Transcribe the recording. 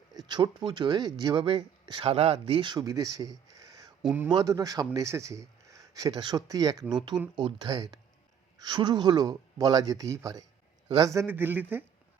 ছট পুজোয় যেভাবে সারা দেশ ও বিদেশে উন্মাদনা সামনে এসেছে, সেটা সত্যিই এক নতুন অধ্যায়ের শুরু হলো বলা যেতেই পারে। রাজধানী দিল্লিতে।